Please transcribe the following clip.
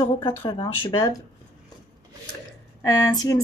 80 شباب. نسيي.